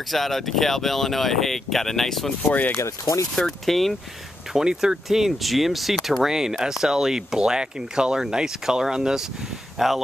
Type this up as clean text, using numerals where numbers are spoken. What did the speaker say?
Auto, DeKalb, Illinois. Hey, got a nice one for you. I got a 2013 GMC Terrain SLE, black in color. Nice color on this.